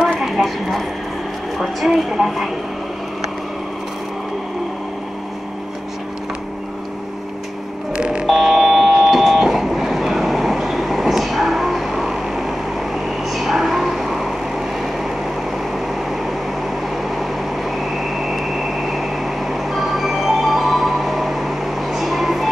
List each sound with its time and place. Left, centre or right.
0.2 s a sound: centre
1.6 s a woman's voice: centre
7.9 s fire alarm: centre
8.3 s fire alarm: centre
9.0 s train: centre
16.9 s vehicle: centre